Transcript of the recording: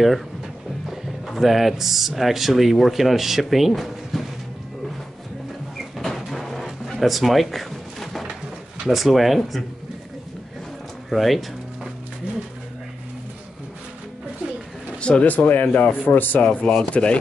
Here that's actually working on shipping. That's Mike. That's Luann. Right? So this will end our first vlog today.